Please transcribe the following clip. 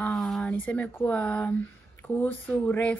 Niseme kuwa kuhusu urefu.